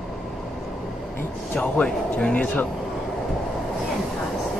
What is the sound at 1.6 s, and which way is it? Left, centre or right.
Speech, centre.